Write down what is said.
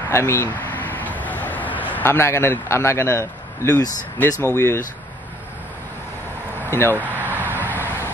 I mean, I'm not gonna lose Nismo wheels, you know.